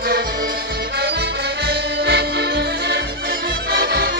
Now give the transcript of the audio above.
(no speech)